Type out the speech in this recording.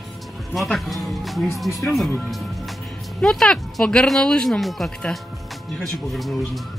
Ну а так, не стрёмно выглядит? Ну так, по горнолыжному как-то. Не хочу по горнолыжному.